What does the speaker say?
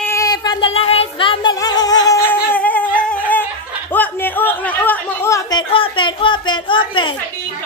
From the Lawrence family. Open it, open, open, open, open, open, open.